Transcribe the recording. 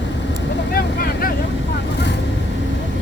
บ่ต้องเร็วมากนะเดี๋ยวมันจะผ่านมา